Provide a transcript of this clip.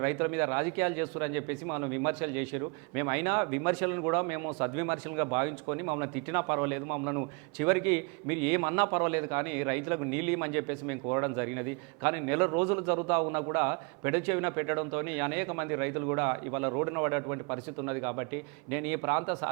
రైతుల మీద రాజకీయాలు చేస్తున్నారని చెప్పేసి మనం విమర్శలు చేశారు. మేము అయినా విమర్శలను కూడా మేము సద్విమర్శలుగా భావించుకొని మమ్మల్ని తిట్టినా పర్వాలేదు, మమ్మల్ని చివరికి మీరు ఏమన్నా పర్వాలేదు, కానీ రైతులకు నీళ్ళు ఇవ్వమని చెప్పేసి మేము కోరడం జరిగినది. కానీ నెల రోజులు జరుగుతూ ఉన్నా కూడా పెడచెవిన పెట్టడంతో అనేక మంది రైతులు కూడా ఇవాళ రోడ్డున పడేటువంటి పరిస్థితి ఉన్నది. కాబట్టి నేను ఈ ప్రాంత